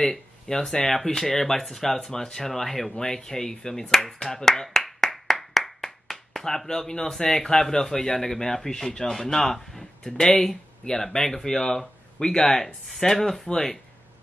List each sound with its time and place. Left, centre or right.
0.5 s speech: centre